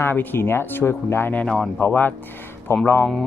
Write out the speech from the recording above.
5 วิธีนี้ช่วยคุณได้แน่นอน เพราะว่า ผมลอง